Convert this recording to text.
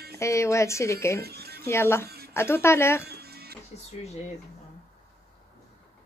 ايوا هادشي اللي كاين، يلا à tout à l'heure. شي sujet.